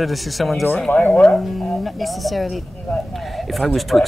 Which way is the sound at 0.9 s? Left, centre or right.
Left.